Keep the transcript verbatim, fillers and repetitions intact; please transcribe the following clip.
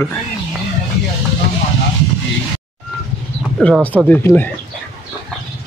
रास्ता देख ले।